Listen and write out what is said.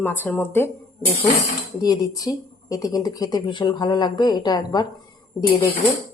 মাছের মধ্যে দেখুন দিয়ে দিচ্ছি, এতে কিন্তু খেতে ভীষণ ভালো লাগবে। এটা একবার দিয়ে দেখবেন।